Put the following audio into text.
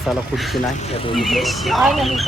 चला खुर्ची नाही या दोघी.